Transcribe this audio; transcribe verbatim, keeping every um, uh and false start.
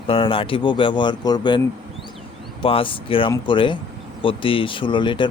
আপনারা নাটিভো ব্যবহার করবেন পাঁচ গ্রাম করে প্রতি ষোলো লিটার।